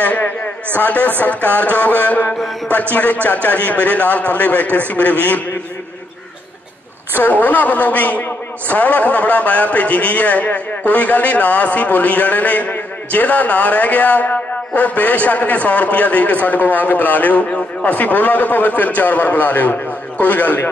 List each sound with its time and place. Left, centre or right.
0.0 s a man's voice: left
7.2 s a man's voice: left